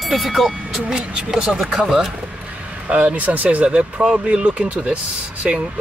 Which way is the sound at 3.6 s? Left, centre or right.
Right.